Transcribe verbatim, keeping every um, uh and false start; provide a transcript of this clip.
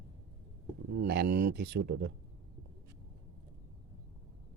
แน่นที่สุดแล้วเด้อ.